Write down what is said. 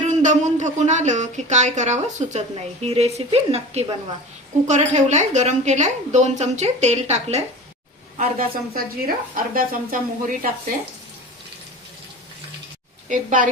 दमून थकून आलं की काय करावं सुचत नाही. ही रेसिपी नक्की बनवा. कुकर ठेवलाय, गरम केलाय, 2 चमचे तेल टाकलंय, अर्धा चमचा जिरं, अर्धा चमचा मोहरी टाकते, एक बारीक.